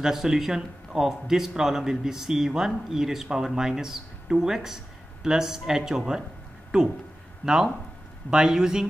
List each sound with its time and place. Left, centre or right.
0.0 s speech: centre